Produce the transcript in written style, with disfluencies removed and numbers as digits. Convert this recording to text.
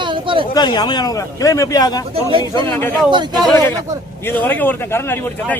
உட்காருங்க, அமைதியான கிளைம் எப்படி ஆகும்? சொல்லுங்க, நீங்க சொல்லுங்க, நான் கேட்கறேன். சொல்ல கேட்கறேன். இது வரைக்கும் ஒருத்தன் கரண்ட் அடிபட்டு.